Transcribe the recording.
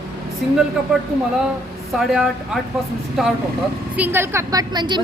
Single कपाट तुम्हाला 8.5, 8 पासून स्टार्ट होतात. सिंगल कपाट म्हणजे?